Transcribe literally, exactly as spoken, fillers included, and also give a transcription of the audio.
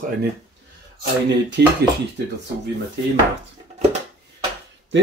Eine, eine Teegeschichte dazu, wie man Tee macht.